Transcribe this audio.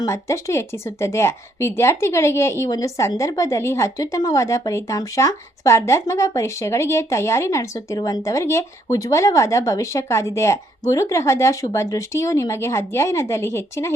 ಮತ್ತಷ್ಟು ಹೆಚ್ಚಿಸುತ್ತದೆ. ವಿದ್ಯಾರ್ಥಿಗಳಿಗೆ ಈ ಒಂದು ಸಂದರ್ಭದಲ್ಲಿ ಅತ್ಯುತ್ತಮವಾದ ಫಲಿತಾಂಶ, ಸ್ಪರ್ಧಾತ್ಮಕ ಪರೀಕ್ಷೆಗಳಿಗೆ ತಯಾರಿ ನಡೆಸುತ್ತಿರುವಂಥವರಿಗೆ ಉಜ್ವಲವಾದ ಭವಿಷ್ಯ ಕಾದಿದೆ. ಗುರುಗ್ರಹದ ಶುಭ ದೃಷ್ಟಿಯು ನಿಮಗೆ ಅಧ್ಯಯನದಲ್ಲಿ ಹೆಚ್ಚಿನ.